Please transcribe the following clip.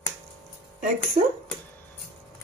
Eggs.